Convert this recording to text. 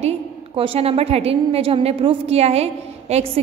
Question number 13 में जो हमने प्रूफ किया है, एक्स।